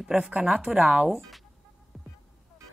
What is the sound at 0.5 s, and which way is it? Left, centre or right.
Speech, right.